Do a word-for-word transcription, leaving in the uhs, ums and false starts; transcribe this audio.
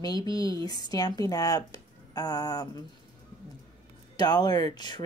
Maybe Stampin' Up um, Dollar Tree.